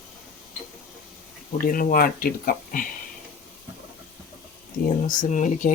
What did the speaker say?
പൊടിയൊന്ന് വാട്ടിയെടുക്കാം. തീയൊന്ന് സിമ്മിലേക്ക്.